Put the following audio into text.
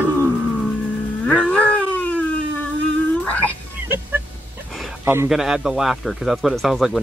I'm gonna add the laughter because that's what it sounds like when